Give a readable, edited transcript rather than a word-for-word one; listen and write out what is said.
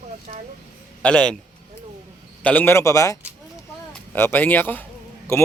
Alin? Talong meron pa ba? Meron pa. Pahingi ako.